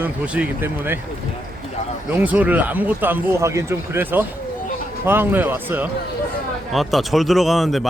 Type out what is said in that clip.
도시이기 때문에 명소를 아무것도 안 보고 가긴 좀 그래서 황학루에 왔어요. 아따, 절 들어가는데.